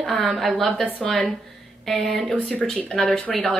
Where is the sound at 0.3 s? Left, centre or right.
Centre.